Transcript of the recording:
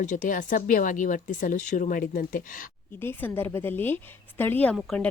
ಜೊತೆ ಅಸಭ್ಯವಾಗಿ ವರ್ತಿಸಲು ಶುರು ಮಾಡಿದ್ನಂತೆ. ಇದೇ ಸಂದರ್ಭದಲ್ಲಿ ಸ್ಥಳೀಯ ಮುಖಂಡರ.